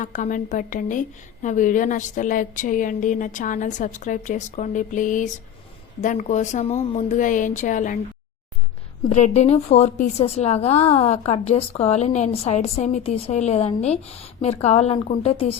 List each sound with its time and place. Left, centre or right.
0.0 s a woman's voice: left
9.0 s a woman's voice: left